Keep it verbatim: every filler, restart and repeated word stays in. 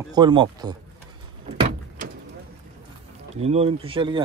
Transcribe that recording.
Qo'yilmabdi. Linoleum to'shalgan.